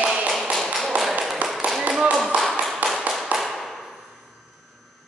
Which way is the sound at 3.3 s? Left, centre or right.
Right.